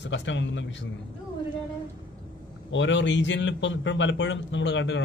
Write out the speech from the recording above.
Custom ഉണ്ടെന്ന് വിശ്വസിക്കുന്നു. ഓരോ റീജിയനിലും ഇപ്പോഴും പലപ്പോഴും നമ്മൾ കണ്ടു.